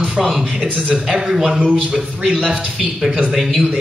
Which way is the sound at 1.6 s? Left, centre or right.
Right.